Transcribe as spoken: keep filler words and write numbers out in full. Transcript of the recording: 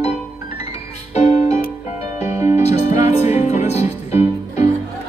Čas práci, konec šichty.